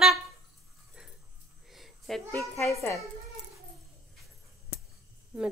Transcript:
ସେତିକି ଖାଇସାର।